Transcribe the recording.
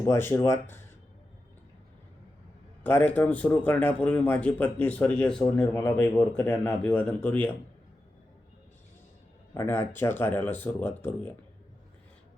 आशीर्वाद. कार्यक्रम सुरू करण्यापूर्वी माझी पत्नी स्वर्गीय सौ निर्मलाबाई बोरकर यांना अभिवादन करूया आणि आजच्या कार्याला सुरुवात करूया.